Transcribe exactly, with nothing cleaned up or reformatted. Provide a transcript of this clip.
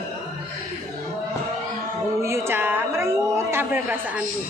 Guyu, Cak, merengut kabeh perasaanku.